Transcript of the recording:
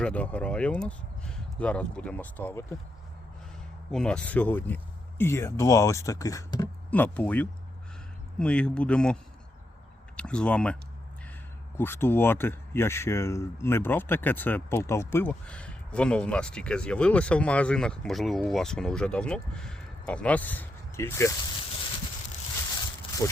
Вже догорає у нас. Зараз будемо ставити. У нас сьогодні є два ось таких напою. Ми їх будемо з вами куштувати. Я ще не брав таке, це Полтавпиво. Воно в нас тільки з'явилося в магазинах, можливо, у вас воно вже давно, а в нас тільки.